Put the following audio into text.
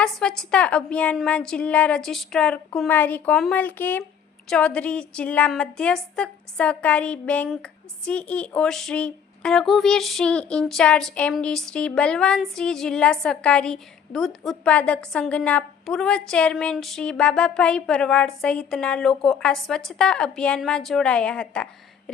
આ સ્વચ્છતા અભિયાનમાં જિલ્લા રજિસ્ટ્રાર કુમારી કોમલ કે ચૌધરી, જિલ્લા મધ્યસ્થ સહકારી bank CEO Shri Raghuvirsinh, in charge MD Shri Balwansinh, જિલ્લા સહકારી દૂધ ઉત્પાદક સંઘના પૂર્વ ચેરમેન શ્રી બાબાભાઈ ભરવાડ સહિતના લોકો આ સ્વચ્છતા અભિયાનમાં જોડાયા હતા.